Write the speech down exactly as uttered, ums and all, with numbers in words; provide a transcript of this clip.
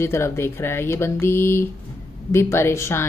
तरफ देख रहा है। ये बंदी भी परेशान।